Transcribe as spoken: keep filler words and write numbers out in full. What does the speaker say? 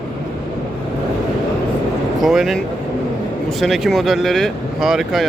Kove'nin bu seneki modelleri harika.